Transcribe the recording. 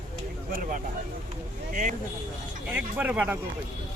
একবারে বাটা, একবারে বাটা তো ভাই।